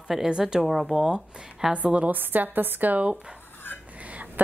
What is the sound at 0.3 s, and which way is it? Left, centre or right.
Speech, centre.